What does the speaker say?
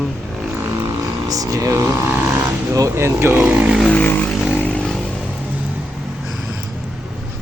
Let's go. Go and go.